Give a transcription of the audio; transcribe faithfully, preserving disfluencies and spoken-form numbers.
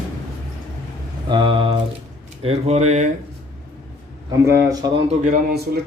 আর এরপরে আমরা সাধারণত গ্রাম অঞ্চলে।